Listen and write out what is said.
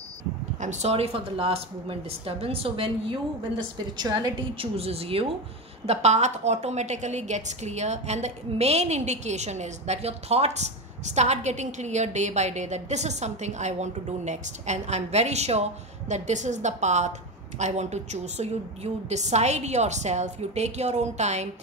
I'm sorry for the last movement disturbance. So when the spirituality chooses you, the path automatically gets clear, and the main indication is that your thoughts start getting clear day by day, that this is something I want to do next, and I'm very sure that this is the path I want to choose. So you decide yourself, you take your own time.